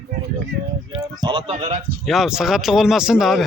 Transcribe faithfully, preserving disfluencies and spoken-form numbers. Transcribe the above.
Allah'tan garanti. Ya sakatlık olmasın da abi.